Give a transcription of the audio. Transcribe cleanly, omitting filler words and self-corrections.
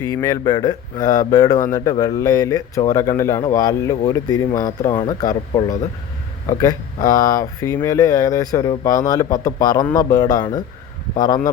Female bird വന്നിട്ട് വെള്ളയിൽ ചോരക്കണ്ണിലാണ്. വാലിൽ ഒരു തിരി മാത്രമാണ് കറുപ്പുള്ളത്. ഓക്കെ, ഫീമെയിൽ ഏകദേശം ഒരു 14-10 പറന്ന ബേഡാണ്. പറന്ന.